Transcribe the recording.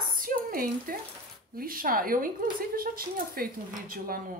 Facilmente lixar. Eu, inclusive, já tinha feito um vídeo lá no